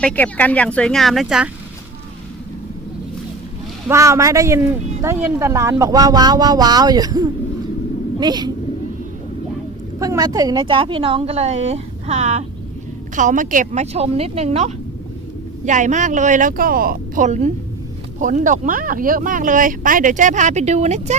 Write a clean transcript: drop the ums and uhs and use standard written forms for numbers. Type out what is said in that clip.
ไปเก็บกันอย่างสวยงามนะจ๊ะ ว้าวไหมได้ยินแต่หลานบอกว่าว้าวว้าวว้าวอยู่ นี่ เพิ่งมาถึงนะจ๊ะพี่น้องก็เลยพาเขามาเก็บมาชมนิดนึงเนาะใหญ่มากเลยแล้วก็ผลดกมากเยอะมากเลย ไปเดี๋ยวเจ๊พาไปดูนะจ๊ะ